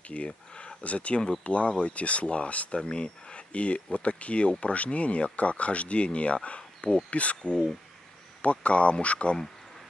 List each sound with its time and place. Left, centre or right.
0.1 s speech: left